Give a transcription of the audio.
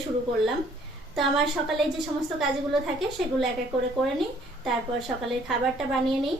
শুরু করলাম। তো আমার সকালে যে সমস্ত কাজগুলো থাকে সেগুলো এক এক করে করে নিই, তারপর সকালের খাবারটা বানিয়ে নিই।